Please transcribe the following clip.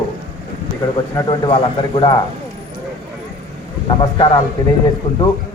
ఇక్కడికి వచ్చినటువంటి వాళ్ళందరికీ కూడా నమస్కారాలు తెలియజేసుకుంటూ.